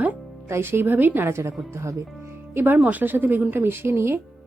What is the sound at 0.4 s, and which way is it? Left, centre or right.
Speech, right.